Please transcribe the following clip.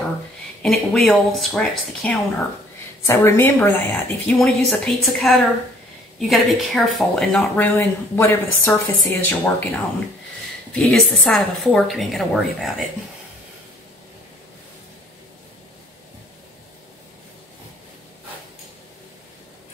And it will scratch the counter. So remember that. If you want to use a pizza cutter, you got to be careful and not ruin whatever the surface is you're working on. If you use the side of a fork, you ain't got to worry about it.